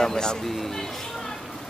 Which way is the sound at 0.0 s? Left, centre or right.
Left.